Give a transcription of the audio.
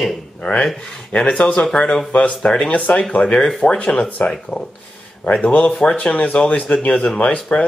All right, and it's also a card of starting a cycle, a very fortunate cycle. All right, the Wheel of Fortune is always good news in my spread.